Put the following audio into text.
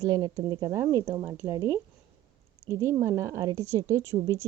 లేనట్టుంది కదా మీతో మాట్లాడి. ఇది మన అరటి చెట్టు చూపించి.